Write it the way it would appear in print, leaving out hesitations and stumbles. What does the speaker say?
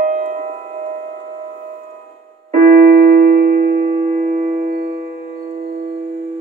(no speech)